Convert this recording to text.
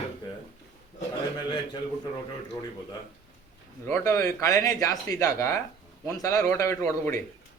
ಕಳೆ ಮೇಲೆ ಚೆಲ್ಬಿಟ್ಟು ರೋಟೋವೇಟ್ರ್ ಹೊಡಿಬೋದಾ? ಕಳೆನೇ ಜಾಸ್ತಿ ಇದ್ದಾಗ ಒಂದು ಸಲ ರೋಟಾವೇಟ್ರ್ ಹೊಡೆದ್ಬಿಡಿ.